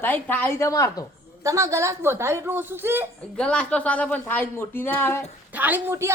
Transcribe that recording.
તાઈ થાળી તમાર તો. તમારા ગલાસ બોધાય એટલું ઓછું છે. ગલાસ તો સારા, પણ થાળી મોટી ના આવે. થાળી મોટી.